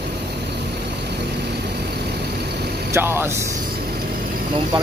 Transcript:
Jos. Penumpang.